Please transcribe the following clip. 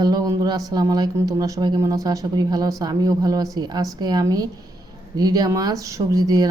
Hello বন্ধুরা, আসসালামু আলাইকুম। তোমরা সবাই কেমন আছো? আশা করি ভালো আছো। আমিও ভালো আছি। আজকে আমি রিডা মাছ সবজি দিয়ে।